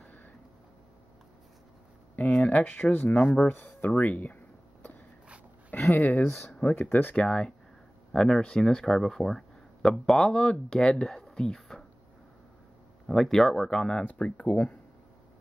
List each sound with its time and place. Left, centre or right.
0.0 s a sound: left
2.1 s speech: left
2.6 s speech: left
3.9 s speech: left
5.9 s speech: left
7.2 s speech: centre
10.2 s speech: centre
13.1 s speech: centre; by 14.8 s left